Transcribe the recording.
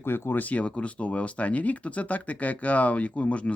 Яку Росія використовує останній рік, то це тактика, яку можна.